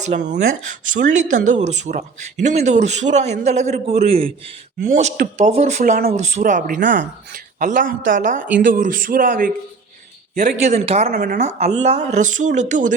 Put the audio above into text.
அவங்க சொல்லி தந்த ஒரு சூறா. இன்னும் இந்த ஒரு சூறா எந்த அளவிற்கு ஒரு மோஸ்ட் பவர்ஃபுல்லான ஒரு சூறா அப்படின்னா, அல்லாஹ் தாலா இந்த ஒரு சூறாவை இறக்கியதன் காரணம் என்னென்னா, அல்லாஹ் ரசூலுக்கு உதவி.